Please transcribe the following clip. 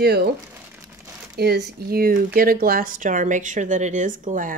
Do is you get a glass jar, make sure that it is glass.